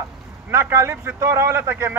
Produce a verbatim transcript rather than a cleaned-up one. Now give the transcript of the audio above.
Να καλύψει τώρα όλα τα κενά.